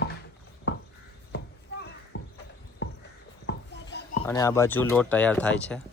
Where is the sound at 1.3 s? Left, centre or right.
Left.